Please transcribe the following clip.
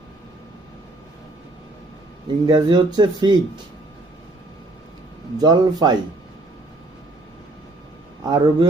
ইংরাজি হচ্ছে ফিগ, জলপাই। আরবি।